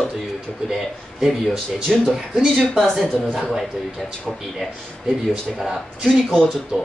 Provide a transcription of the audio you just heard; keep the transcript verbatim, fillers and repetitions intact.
という曲でデビューをして、純度ひゃくにじゅっパーセントの歌声というキャッチコピーでデビューをしてから、急にこうちょっと。